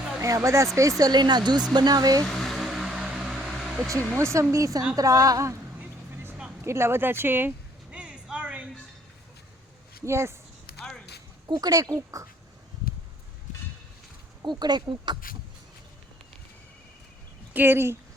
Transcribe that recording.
અહીંયા બધા સ્પેશિયલ એના જ્યુસ બનાવે. પછી મોસંબી, સંતરા કેટલા બધા છે. યસ, કુકડે કુક, કુકડે કુક, કેરી.